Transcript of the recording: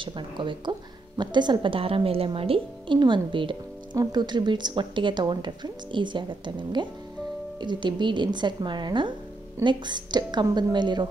ಮಾಡ್ಕೋಬೇಕು. ಮತ್ತು ಸ್ವಲ್ಪ ದಾರ ಮೇಲೆ ಮಾಡಿ ಇನ್ನೊಂದು ಬೀಡ್, ಒಂದು 2-3 ಬೀಡ್ಸ್ ಒಟ್ಟಿಗೆ ತೊಗೊಂಡ್ರೆ ಫ್ರೆಂಡ್ಸ್ ಈಸಿ ಆಗುತ್ತೆ ನಿಮಗೆ. ಈ ರೀತಿ ಬೀಡ್ ಇನ್ಸರ್ಟ್ ಮಾಡೋಣ. ನೆಕ್ಸ್ಟ್ ಕಂಬದ ಮೇಲಿರೋ.